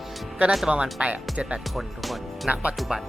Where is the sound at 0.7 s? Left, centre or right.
Right.